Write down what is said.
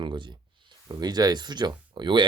거지. 의자의 수죠. 요거.